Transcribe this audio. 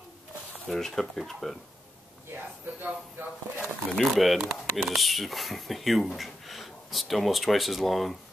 There's Cupcake's bed. Yes, but don't The new bed is just huge. It's almost twice as long.